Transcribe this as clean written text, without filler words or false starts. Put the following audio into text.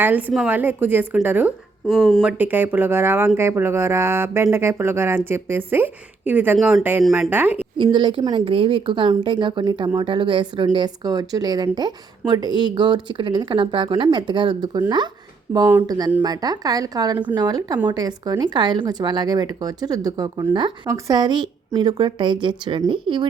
రాయలసీమ వాళ్ళు ఎక్కువ చేసుకుంటారు. మొట్టికాయ పులిహోర, వంకాయ పులిహోర, బెండకాయ పులిహోర అని చెప్పేసి ఈ విధంగా ఉంటాయన్నమాట. ఇందులోకి మనం గ్రేవీ ఎక్కువగా ఉంటే ఇంకా కొన్ని టమోటాలు రెండు వేసుకోవచ్చు. లేదంటే ఈ గోరు చిక్కుడు అనేది కనపరాకుండా మెత్తగా రుద్దుకున్న బాగుంటుంది అనమాట. కాయలు కావాలనుకున్న వాళ్ళు టమోటా వేసుకొని కాయలు కొంచెం అలాగే పెట్టుకోవచ్చు రుద్దుకోకుండా. ఒకసారి మీరు కూడా ట్రై చేసి చూడండి. ఈ.